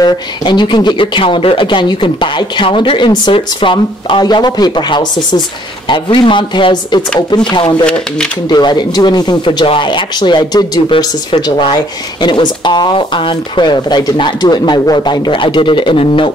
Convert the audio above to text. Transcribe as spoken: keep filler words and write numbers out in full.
And you can get your calendar. Again, you can buy calendar inserts from uh, Yellow Paper House. This is every month has its open calendar, and you can do. I didn't do anything for July. Actually, I did do verses for July, and it was all on prayer, but I did not do it in my war binder. I did it in a note.